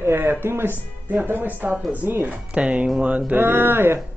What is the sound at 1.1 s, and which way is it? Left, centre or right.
Speech, right.